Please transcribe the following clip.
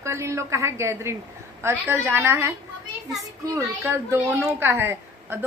कल इन लोग का है गैदरिंग और कल जाना है स्कूल, कल दोनों का है। और।